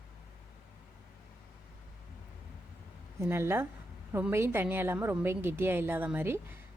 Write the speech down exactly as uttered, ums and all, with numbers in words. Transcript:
இது நல்லா ரொம்பையும் தண்ணியாக இல்லாமல் ரொம்பையும் கெட்டியாக இல்லாத மாதிரி.